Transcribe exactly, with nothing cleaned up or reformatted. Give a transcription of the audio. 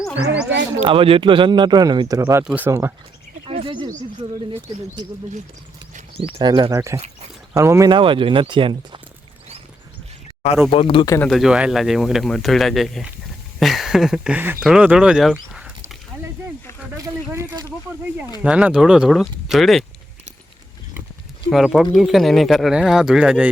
આ બાજુ એટલો સન્નાટો ને મિત્રો, વાત પૂછોમાં. ચાલ્યા રાખે. મારા મમ્મીને આવવા જોઈએ નથી આ નથી. મારો પગ દુખે ને તો જો હાલ્યા જાય, મોરે મોરે ધોળા જાય. થોડો થોડો જાવ. ના ના, થોડો થોડો થોડે. મારો પગ દુખે ને એને કારણે આ ધોળા જાય.